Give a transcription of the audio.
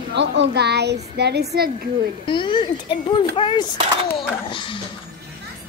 Uh-oh, guys, that is not good. Deadpool first. Oh.